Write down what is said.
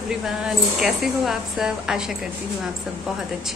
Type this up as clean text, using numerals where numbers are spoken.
Everyone, कैसे हो आप सब? आशा करती हूँ आप सब बहुत अच्छे।